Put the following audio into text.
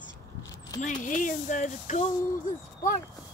My hands are the coldest part.